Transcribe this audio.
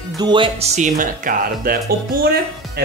Due SIM card, oppure